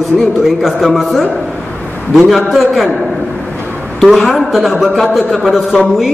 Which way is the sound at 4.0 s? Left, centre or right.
Centre.